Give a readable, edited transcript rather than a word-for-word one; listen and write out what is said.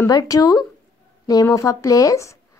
Number 2, name of a place.